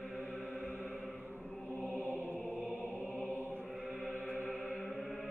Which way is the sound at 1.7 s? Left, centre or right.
Centre.